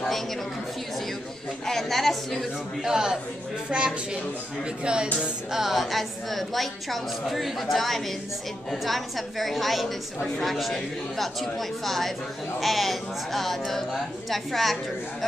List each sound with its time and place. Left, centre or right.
1.7 s a woman's voice: centre
2.8 s a man's voice: centre
5.5 s a woman's voice: centre